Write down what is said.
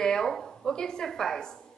O que que você faz?